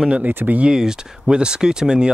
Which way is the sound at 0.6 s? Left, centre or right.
Centre.